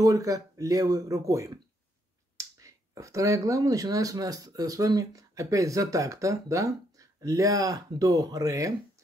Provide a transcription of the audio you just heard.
Только левой рукой. Вторая глава начинается у нас с вами опять затакта, да? Ля, до, ре.